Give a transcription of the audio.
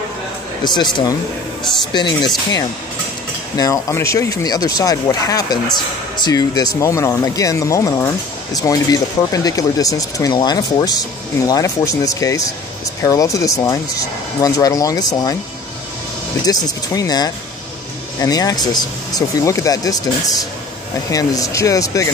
The system spinning this cam. Now, I'm going to show you from the other side what happens to this moment arm. Again, the moment arm is going to be the perpendicular distance between the line of force, and the line of force in this case is parallel to this line, runs right along this line, the distance between that and the axis. So if we look at that distance, my hand is just big